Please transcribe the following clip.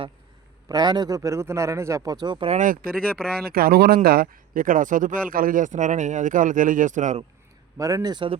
ప్రయాణికులు పెరుగుతున్నారని చెప్పొచ్చు. పెరిగే ప్రయాణికులకు అనుగుణంగా ఇక్కడ సదుపాయాలు కలుగజేస్తున్నారని అధికారులు తెలియజేస్తున్నారు. మరిన్ని.